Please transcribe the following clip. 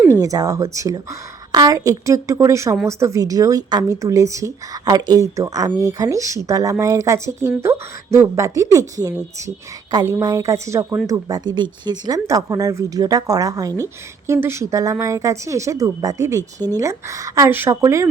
নিয়ে যাওয়া হচ্ছিল। আর একটু একটু করে সমস্ত ভিডিওই আমি তুলেছি। আর এই তো আমি এখানে শীতলা মায়ের কাছে কিন্তু ধূপবাতি দেখিয়ে নিচ্ছি। কালী মায়ের কাছে যখন ধূপবাতি দেখিয়েছিলাম তখন আর ভিডিওটা করা হয়নি, কিন্তু শীতলা মায়ের কাছে এসে ধূপবাতি দেখিয়ে নিলাম। আর সকলের।